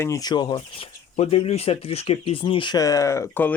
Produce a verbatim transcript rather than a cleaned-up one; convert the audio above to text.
Нічого. Подивлюся трішки пізніше, коли.